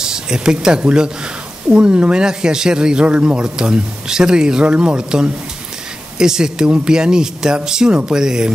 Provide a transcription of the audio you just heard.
Espectáculos, un homenaje a Jelly Roll Morton. Jelly Roll Morton es un pianista, si uno puede.